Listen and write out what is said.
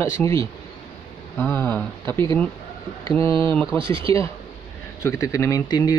Sendiri. Tapi kena makan masa sikit lah. So kita kena maintain dia.